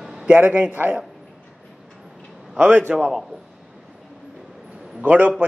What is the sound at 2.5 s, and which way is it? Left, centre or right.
Speech, right.